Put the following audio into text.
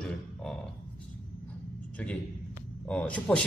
저기 슈퍼.